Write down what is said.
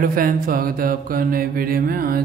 Hello friends, स्वागत है आपका नए वीडियो में। आज।